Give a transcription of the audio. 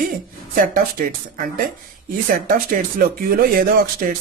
Set of states. అంటే ఈ set of states లో క్యూలో ఏదో ఒక స్టేట్స్.